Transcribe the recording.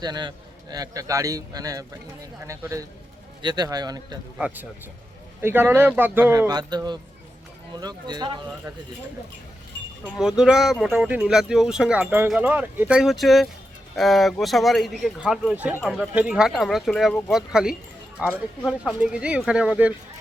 মানে একটা গাড়ি মানে ইঞ্জিন ভ্যানে করে যেতে হয় অনেকটা দূরে। আচ্ছা আচ্ছা, এই কারণে বাধ্য। হ্যাঁ, বাধ্যমূলক যে ওনার কাছে যেতে হয়। তো মধুরা মোটামুটি নীলাদ্রিবাবুর সঙ্গে আড্ডা হয়ে গেল। আর এটাই হচ্ছে গোসাবার এইদিকে ঘাট রয়েছে, আমরা ফেরিঘাট, আমরা চলে যাবো গদখালি। আর একটুখানি সামনে গিয়ে যাই, ওখানে আমাদের।